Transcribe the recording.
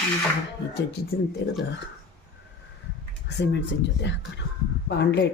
ಈಗ ಈ ಜಜ್ಜಿದ್ದನ್ನು ತೆಗೆದು ಹಸಿಮೆಣ್ಸಿನ ಜೊತೆ ಹಾಕೋಣ. ಬಾಣಲೆ.